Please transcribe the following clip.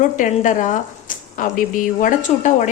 டெண்டராக அப்படி இப்படி உடச்சி விட்டா.